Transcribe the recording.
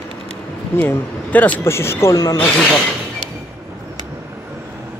Nie wiem, teraz chyba się Szkolna nazywa.